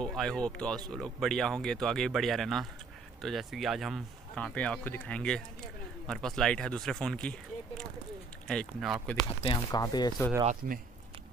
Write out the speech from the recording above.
I hope तो आप सब लोग बढ़िया होंगे, तो आगे भी बढ़िया रहना। तो जैसे कि आज हम कहाँ पे आपको दिखाएंगे, हमारे पास लाइट है दूसरे फ़ोन की, एक मिनट आपको दिखाते हैं हम कहाँ पे इस वक्त रात में।